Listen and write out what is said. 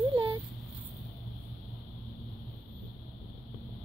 Hoe laat?